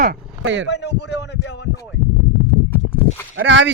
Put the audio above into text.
ઊભું રહેવાનું, બેહવાનું ન હોય. અરે આવી.